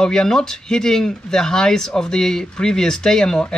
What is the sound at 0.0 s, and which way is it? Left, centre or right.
Speech, centre.